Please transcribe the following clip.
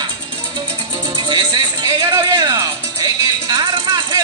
Ese es Edgar Oviedo en el Armagedón.